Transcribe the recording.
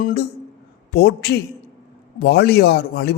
போற்றி வாழியார்.